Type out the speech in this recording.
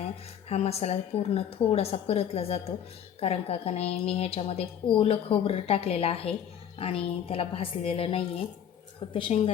हा मसाला पूर्ण थोडासा परतला जातो, कारण का का नाही मी ह्याच्यामध्ये ओलं खोबरं टाकलेलं आहे आणि त्याला भाजलेलं नाही आहे, फक्त शेंगदाणे.